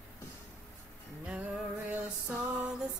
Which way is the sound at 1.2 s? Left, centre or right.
Centre.